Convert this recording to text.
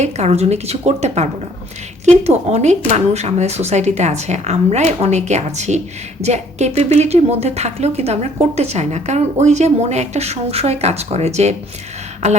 কারোর জন্য কিছু করতে পারবো না। কিন্তু অনেক মানুষ আমাদের সোসাইটিতে আছে, আমরাই অনেকে আছি যে ক্যাপাবিলিটির মধ্যে থাকলেও কিন্তু আমরা করতে চাই না, কারণ ওই যে মনে একটা সংশয় কাজ করে যে আল্লাহ।